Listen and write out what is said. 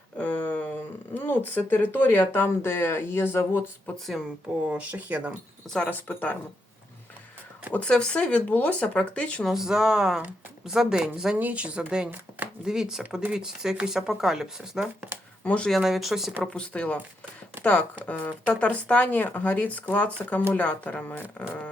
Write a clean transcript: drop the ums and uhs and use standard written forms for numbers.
Ну, це територія там, де є завод по шахедам. Зараз питаємо. Оце все відбулося практично за день, за ніч, за день. Дивіться, подивіться, це якийсь апокаліпсис, да? Може, я навіть щось і пропустила. Так, в Татарстані горить склад з акумуляторами.